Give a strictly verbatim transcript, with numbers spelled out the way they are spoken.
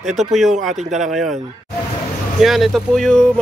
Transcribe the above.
Ito po yung ating dala ngayon. Yan, ito po yung